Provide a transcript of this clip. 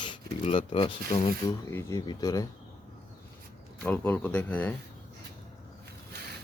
এগুলা তো আছে টমেটো, এই যে ভিতরে অল্প অল্প দেখা যায়।